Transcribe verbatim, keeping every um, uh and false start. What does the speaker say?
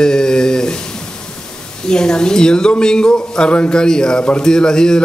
Eh, ¿Y el domingo? Y el domingo arrancaría a partir de las diez de la